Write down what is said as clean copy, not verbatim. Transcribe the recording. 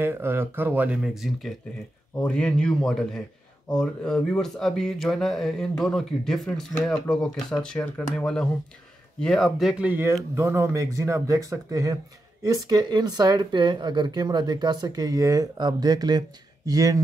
कर वाले मैगज़ीन कहते हैं और ये न्यू मॉडल है। और व्यूअर्स, अभी जो है ना इन दोनों की डिफरेंस मैं आप लोगों के साथ शेयर करने वाला हूँ। ये आप देख लीजिए, ये दोनों मैगज़ीन आप देख सकते हैं। इसके इन साइड पे अगर कैमरा दिखा सके, ये आप देख लें, ये।